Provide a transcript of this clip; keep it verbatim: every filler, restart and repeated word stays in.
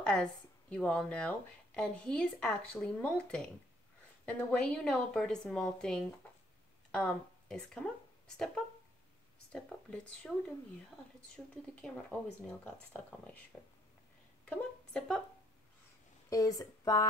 As you all know, and he is actually molting. And the way you know a bird is molting um, is come up, step up, step up. Let's show them. Yeah, let's show to the camera. Oh, his nail got stuck on my shirt. Come on, step up. Is by